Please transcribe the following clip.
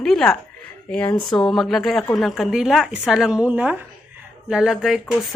Kandila. Ayan, so maglagay ako ng kandila. Isa lang muna. Lalagay ko sa